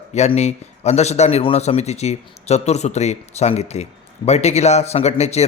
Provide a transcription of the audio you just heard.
यांनी अंधश्रद्धा निर्मूलन समितीची चतुर्सूत्री सांगितली. बैठकीला संघटनेचे.